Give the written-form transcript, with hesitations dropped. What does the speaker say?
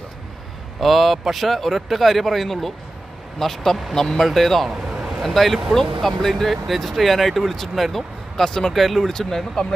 പക്ഷേ ഒരൊറ്റ കാര്യം പറയുന്നുള്ളൂ, നഷ്ടം നമ്മളുടേതാണ്. എന്തായാലും ഇപ്പോഴും കംപ്ലൈൻറ്റ് രജിസ്റ്റർ ചെയ്യാനായിട്ട് വിളിച്ചിട്ടുണ്ടായിരുന്നു, കസ്റ്റമർ കെയറിൽ വിളിച്ചിട്ടുണ്ടായിരുന്നു. കംപ്ലൈൻറ്റ്.